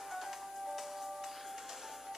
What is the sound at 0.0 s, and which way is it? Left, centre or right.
Music, centre.